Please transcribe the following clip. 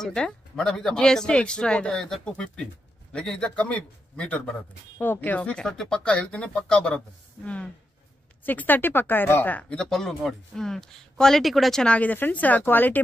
ಇದೆ. ಮೇಡಮ್, ಇದು GST extra ಇದೆ. 250, ಲೇಕಿನ್ ಇದೆ ಕಮ್ಮಿ ಮೀಟರ್ ಬರುತ್ತೆ. 630 ಪಕ್ಕ ಹೇಳ್ತೀನಿ, ಪಕ್ಕ ಬರುತ್ತೆ. 630 ಪಕ್ಕ ಇರುತ್ತೆ. ಇದು ಪಲ್ಲು ನೋಡಿ. ಕ್ವಾಲಿಟಿ ಕೂಡ ಚೆನ್ನಾಗಿದೆ ಫ್ರೆಂಡ್ಸ್, ಕ್ವಾಲಿಟಿ.